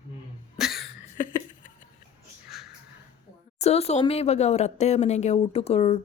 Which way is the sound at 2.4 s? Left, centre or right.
Centre.